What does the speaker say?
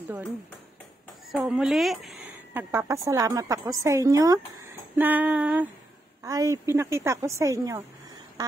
Doon. So muli, nagpapasalamat ako sa inyo na ay pinakita ko sa inyo.